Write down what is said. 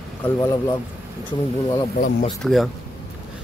कल वाला vlog swimming pool वाला बड़ा मस्त गया।